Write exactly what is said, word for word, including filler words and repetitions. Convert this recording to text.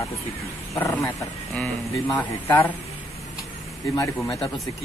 Ratus ribu per meter. Hmm. lima hektar lima ribu meter persegi.